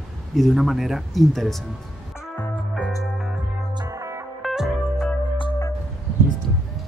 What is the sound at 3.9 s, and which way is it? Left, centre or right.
Music, right.